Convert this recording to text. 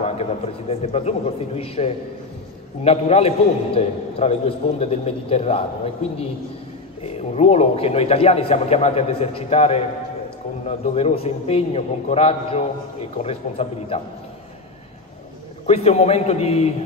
Anche dal Presidente Bazoum, costituisce un naturale ponte tra le due sponde del Mediterraneo e quindi un ruolo che noi italiani siamo chiamati ad esercitare con doveroso impegno, con coraggio e con responsabilità. Questo è un momento di